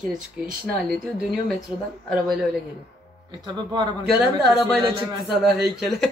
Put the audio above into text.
Kere çıkıyor, işini hallediyor, dönüyor metrodan arabayla öyle geliyor. E tabi bu arabanın Gören de kilometresi arabayla çıktı ilerlemez. sana heykele.